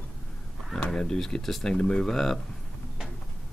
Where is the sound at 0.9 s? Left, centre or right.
Centre.